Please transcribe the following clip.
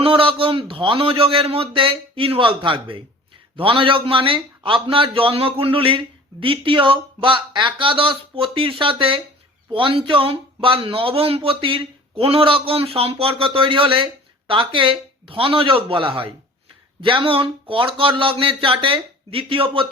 কোনো রকম ধনযোগের মধ্যে ইনভলভ থাকবে। ধনযোগ মানে আপনার জন্মকুণ্ডলীর দ্বিতীয় বা একাদশ পতির সাথে পঞ্চম বা নবম পতির কোনো রকম সম্পর্ক তৈরি হলে তাকে ধনযোগ বলা হয়। যেমন কর্কট লগ্নের চার্টে দ্বিতীয় পতি।